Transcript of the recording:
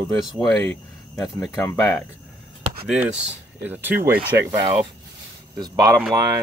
This way, nothing to come back. This is a two-way check valve. This bottom line.